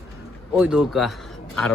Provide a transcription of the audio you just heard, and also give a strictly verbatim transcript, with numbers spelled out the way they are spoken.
ওই দৌকা। আর।